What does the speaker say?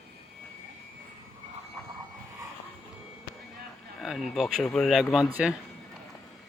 বক্সের উপরে র্যাক বাঁধছে।